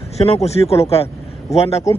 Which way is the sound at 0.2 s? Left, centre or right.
Left.